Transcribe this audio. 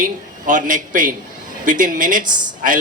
Or neck pain. Within minutes, I'll